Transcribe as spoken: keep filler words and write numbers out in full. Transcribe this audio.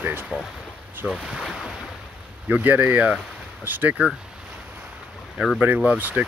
Baseball. So you'll get a, uh, a sticker. Everybody loves stickers.